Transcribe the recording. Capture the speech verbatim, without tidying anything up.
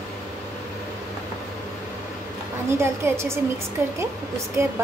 पानी डाल के अच्छे से मिक्स करके उसके बाद।